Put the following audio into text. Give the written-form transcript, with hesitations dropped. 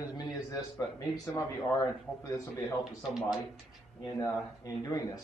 As many as this, but maybe some of you are, and hopefully this will be a help to somebody in doing this.